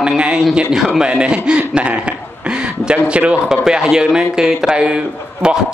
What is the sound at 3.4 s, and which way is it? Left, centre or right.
A man's voice, centre.